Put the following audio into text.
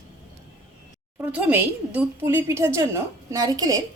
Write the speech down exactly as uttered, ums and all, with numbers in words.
প্রথমেই দুধ পুলি পিঠার জন্য নারিকেলের।